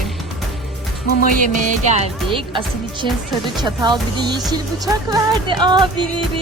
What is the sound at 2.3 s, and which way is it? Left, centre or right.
Speech, centre.